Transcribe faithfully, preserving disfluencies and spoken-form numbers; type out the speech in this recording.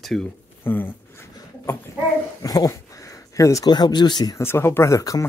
Two. Hmm. Oh. Oh. Here, let's go help Zeusy. Let's go help brother. Come on.